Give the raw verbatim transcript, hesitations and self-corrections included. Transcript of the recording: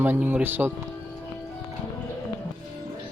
Naman yung result.